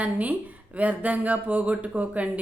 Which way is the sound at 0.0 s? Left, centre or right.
Right.